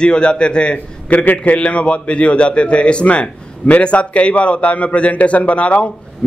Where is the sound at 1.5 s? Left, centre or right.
Left.